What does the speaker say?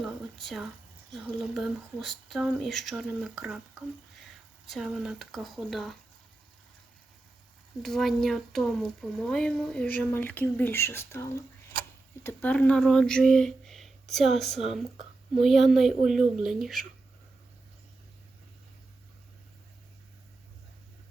Оця з голубим хвостом і з чорними крапками. Ця вона така худа. 2 дня тому, по-моєму, і вже мальків більше стало. І тепер народжує ця самка, моя найулюбленіша.